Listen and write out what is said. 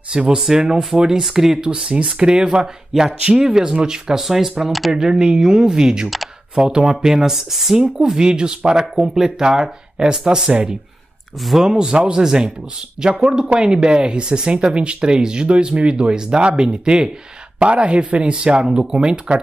Se você não for inscrito, se inscreva e ative as notificações para não perder nenhum vídeo. Faltam apenas 5 vídeos para completar esta série. Vamos aos exemplos. De acordo com a NBR 6023 de 2002 da ABNT, para referenciar um documento